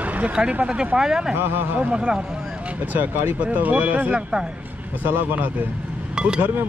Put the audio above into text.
जो कड़ी पत्ता जो पाया जाए ना, वो मसाला होता है। अच्छा, कड़ी पत्ता वगैरह से लगता है, मसाला बनाते हैं खुद घर में।